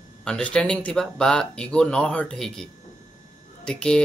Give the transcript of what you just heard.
Understanding ଥିବା ବା ego ନ ହର୍ଟ ହେଇକି ଟିକେ।